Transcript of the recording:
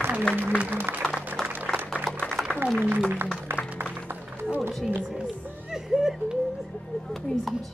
Hallelujah. Hallelujah. Oh, Jesus. Praise you,